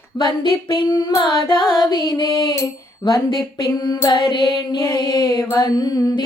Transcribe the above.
വന്ദിപ്പിൻ മാതാവിനെ, വന്ദിപ്പിൻ വരേണ്യയെ.